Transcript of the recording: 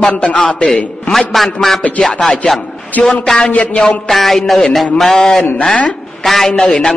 បុណ្យទាំងអស់ទេ។ មិនបានអាត្មាបញ្ជាក់ថាអញ្ចឹង ជួនកាលញាតិញោមកាយនៅឯនេះមែនណា កាយនៅឯនឹង។